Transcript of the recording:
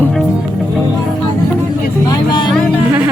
Bye bye.